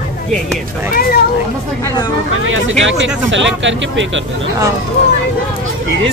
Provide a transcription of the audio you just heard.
पहले यहाँ से जाके सेलेक्ट करके पे कर देना।